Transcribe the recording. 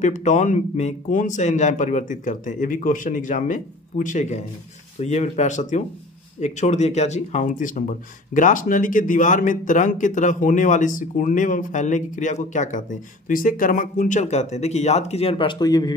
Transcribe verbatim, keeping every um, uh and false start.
पेप्टॉन में कौन सा एंजाइम परिवर्तित करते हैं? ये भी क्वेश्चन एग्जाम में पूछे गए हैं। तो ये मेरे प्यारे साथियों एक छोड़ दिया क्या जी, हाँ उनतीस नंबर। ग्रास नली के दीवार में तरंग की तरह होने वाली सिकुड़ने एवं फैलने की क्रिया को क्या कहते हैं? तो इसे कर्माकुंचल कहते हैं। देखिए याद कीजिए मेरे पास, तो ये भी।